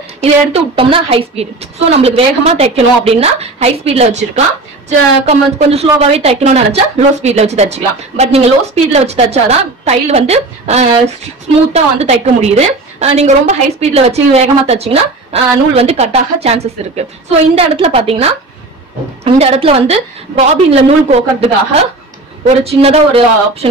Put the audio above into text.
இதை எடுத்து விட்டோம்னா high speed. So நம்மளுக்கு வேகமா தைக்கணும் அப்படின்னா ஹை ஸ்பீட்ல வச்சிருக்கலாம். கொஞ்சம் ஸ்லோவாவே தைக்கணும்னு நினைச்சா லோ ஸ்பீட்ல வச்சு தைச்சிக்கலாம். பட் நீங்க லோ ஸ்பீட்ல வச்சு தைச்சாதான் தையல் வந்து ஸ்மூத்தா வந்து தைக்க முடியுது. நீங்க ரொம்ப ஹை ஸ்பீட்ல வச்சு வேகமா தைச்சீங்கன்னா நூல் வந்து கட்டாக சான்சஸ் இருக்கு. ஸோ இந்த இடத்துல பாத்தீங்கன்னா இந்த இடத்துல வந்து பாபின்ல நூல் கோக்கறதுக்காக ஒரு சின்னதா ஒரு ஆப்ஷன்.